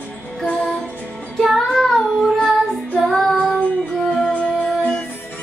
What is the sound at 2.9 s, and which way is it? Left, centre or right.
Female singing, centre.